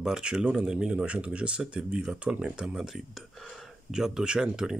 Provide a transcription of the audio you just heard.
Barcellona nel 1917 e vive attualmente a Madrid. Già docente